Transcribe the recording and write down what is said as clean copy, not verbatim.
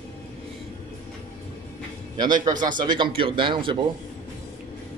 Il y en a qui peuvent s'en servir comme cure-dent, on sait pas.